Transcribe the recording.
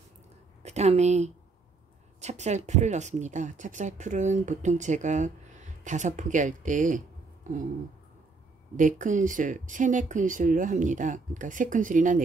그 다음에 찹쌀풀을 넣습니다. 찹쌀풀은 보통 제가 5포기 할 때 4큰술, 3, 4큰술로 합니다. 그러니까 3큰술이나